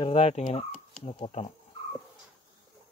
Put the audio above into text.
ചെറുതായിട്ടിങ്ങനെ ഒന്ന് കൊട്ടണം.